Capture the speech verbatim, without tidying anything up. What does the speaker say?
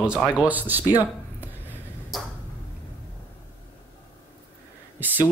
As Aigos, the spear. Isildur.